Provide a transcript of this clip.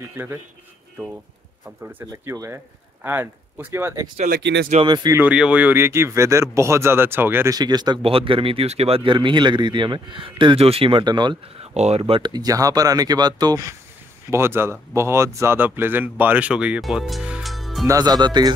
निकले थे, तो हम थोड़े से लकी हो गए हैं। एंड उसके बाद एक्स्ट्रा लकीनेस जो हमें फील हो रही है वो ये हो रही है कि वेदर बहुत ज़्यादा अच्छा हो गया। ऋषिकेश तक बहुत गर्मी थी, उसके बाद गर्मी ही लग रही थी हमें till Joshimath and all, और बट यहाँ पर आने के बाद तो बहुत ज़्यादा प्लेजेंट। बारिश हो गई है बहुत, ना ज़्यादा तेज़।